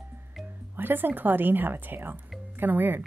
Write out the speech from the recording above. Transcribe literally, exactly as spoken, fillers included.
Why doesn't Clawdeen have a tail? It's kind of weird.